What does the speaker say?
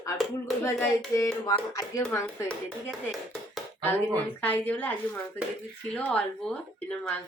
আর ফুলকপি ভাজা হয়েছে, আজকে মাংস হয়েছে, ঠিক আছে? কালকে নিরামিষ খাইছে বলে আজকে মাংস যেহেতু ছিল অল্প, জন্য মাংস।